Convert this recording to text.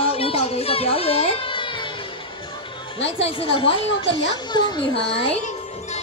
舞蹈的一个表演。来，再次来欢迎我们的阳光女孩。